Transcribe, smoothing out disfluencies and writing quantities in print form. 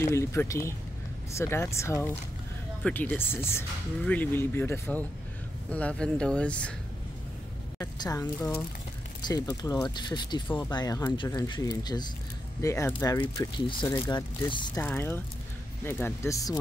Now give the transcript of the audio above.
Really pretty. So that's how pretty this is. Really, really beautiful. Loving those. Rectangle tablecloth, 54 by 103 inches. They are very pretty. So they got this style, they got this one.